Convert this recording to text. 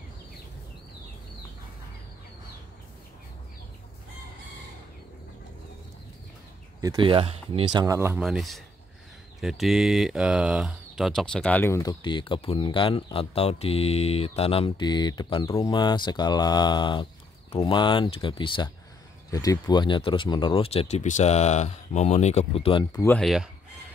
Itu ya, ini sangatlah manis. Jadi cocok sekali untuk dikebunkan atau ditanam di depan rumah, skala rumahan juga bisa. Jadi buahnya terus menerus, jadi bisa memenuhi kebutuhan buah ya.